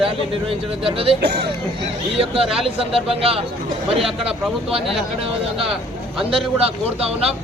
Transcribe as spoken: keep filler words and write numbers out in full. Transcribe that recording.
Rally నిర్వహించడం జరిగినది. ఈ యొక్క ర్యాలీ సందర్భంగా మరి అక్కడ ప్రభుత్వాన్ని అక్కడ విధంగా అందరినీ కూడా కోరుతా ఉన్నాం.